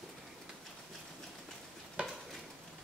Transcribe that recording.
(no speech)